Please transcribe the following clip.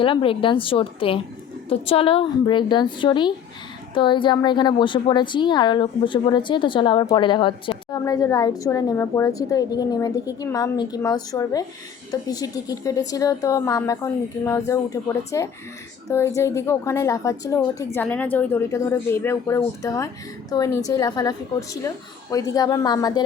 গেলাম break dance চড়তে। তো চলো ব্রেক ডান্স চড়ি। তো এই যে আমরা এখানে বসে পড়েছি, আরও লোক বসে পড়েছে। তো চলো আবার পরে দেখা হচ্ছে। তো আমরা এই যে রাইড চড়ে নেমে পড়েছি। তো এদিকে নেমে দেখি কি মাম মিকি মাউস চড়বে। তো পিসি টিকিট কেটেছিল, তো মাম এখন মিকি মাউসেও উঠে পড়েছে। তো এই যে এইদিকে ওখানে লাফাচ্ছিলো, ও ঠিক জানে না যে ওই দড়িটা ধরে বেয়ে বেয়ে উপরে উঠতে হয়। তো ওই নিচেই লাফালাফি করছিল। ওইদিকে আবার মামাদের।